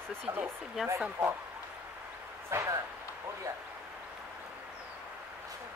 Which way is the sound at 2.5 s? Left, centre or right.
Right.